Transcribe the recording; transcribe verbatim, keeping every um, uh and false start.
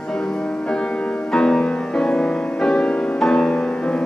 (no speech)